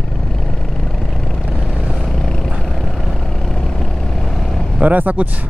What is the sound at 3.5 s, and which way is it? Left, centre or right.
Vehicle, centre.